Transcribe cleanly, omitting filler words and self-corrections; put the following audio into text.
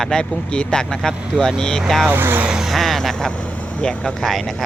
ากได้ปุ้งกีตักนะครับ ตัวนี้95,000นะครับ แยกก็ขายนะครับ